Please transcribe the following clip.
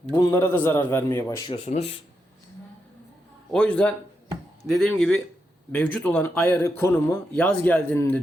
Bunlara da zarar vermeye başlıyorsunuz. O yüzden dediğim gibi mevcut olan ayarı, konumu yaz geldiğinde.